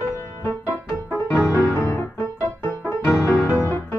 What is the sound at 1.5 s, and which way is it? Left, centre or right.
Piano, left.